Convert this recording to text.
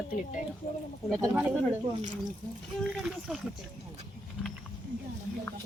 ഇട്ടേക്കണം. എത്ര മണിക്കൂർ? ഞങ്ങൾ 2 ദിവസമൊക്കെ ഇട്ടേക്കും.